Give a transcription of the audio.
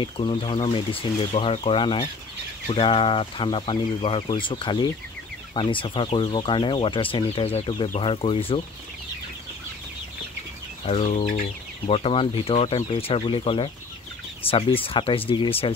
কোনো ধৰণৰ মেডিচিন ব্যৱহাৰ কৰা নাই, সুদা ঠাণ্ডা পানী ব্যৱহাৰ কৰিছোঁ। খালি পানী চাফা কৰিবৰ কাৰণে ৱাটাৰ চেনিটাইজাৰটো ব্যৱহাৰ কৰিছোঁ। আৰু বৰ্তমান ভিতৰৰ টেম্পাৰেচাৰ বুলি ক'লে 26-27 ডিগ্ৰী।